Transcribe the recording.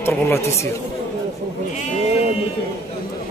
طلبوا الله تيسير.